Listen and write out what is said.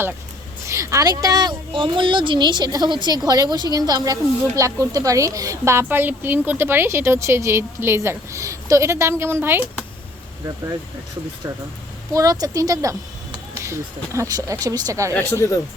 Colour. আরেকটা অমূল্য জিনিস, এটা হচ্ছে ঘরে বসে কিন্তু আমরা এখন ভ্রু প্লাক করতে পারি বা আপার লিপ ক্লিন করতে পারি, সেটা হচ্ছে যে লেজার। তো এটার দাম কেমন ভাই? এটা প্রায় 120 টাকা। পুরো তিনটার দাম 120 টাকা। 120 টাকা। 100 দিয়ে দাও।